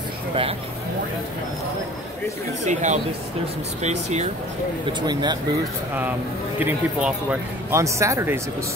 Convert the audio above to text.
Back. You can see how there's some space here between that booth, getting people off the way. On Saturdays, it was